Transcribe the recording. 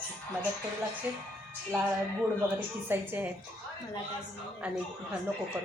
मदत करू लागशील? गुळ वगैरे किसायचे आहेत. मला काय आणि हा, नको करू.